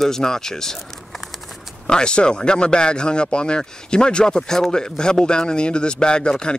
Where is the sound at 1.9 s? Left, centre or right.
Centre.